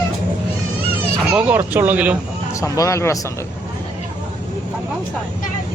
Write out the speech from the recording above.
സംഭവം കുറച്ചുള്ളെങ്കിലും സംഭവം നല്ല രസമുണ്ട്.